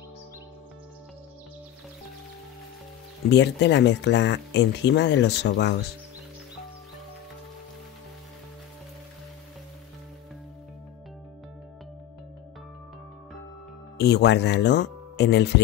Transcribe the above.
Vierte la mezcla encima de los sobaos. Y guárdalo en el